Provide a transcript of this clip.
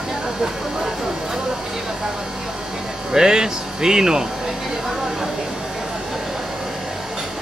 ¿Ves? Fino.